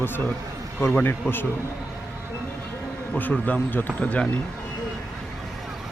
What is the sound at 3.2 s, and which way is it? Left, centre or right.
Speech, left.